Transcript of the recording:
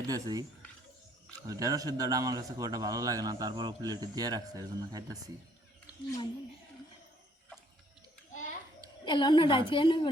খাইতেছি। ঢেঁড়স সিদ্ধটা আমার কাছে খুব একটা ভালো লাগে না, তারপরও প্লেটে দিয়ে রাখছে, এর জন্য খাইতেছি। এলো না ডাইতে।